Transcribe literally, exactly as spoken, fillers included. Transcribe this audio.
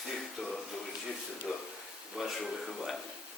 Всіх, хто долучився до вашого виховання.